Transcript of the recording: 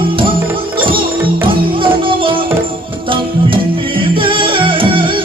ಬಂದು ಬಂಧನವ ತಪ್ಪಿಸಿದೆ.